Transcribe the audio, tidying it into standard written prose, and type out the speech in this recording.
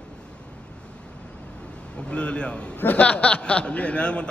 我 blur 了。你那么。